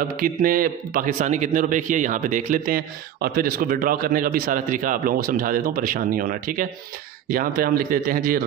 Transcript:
अब कितने पाकिस्तानी कितने रुपए की है यहाँ पे देख लेते हैं, और फिर इसको विड्रॉ करने का भी सारा तरीका आप लोगों को समझा देता हूँ, परेशान नहीं होना, ठीक है। यहाँ पे हम लिख देते हैं जी।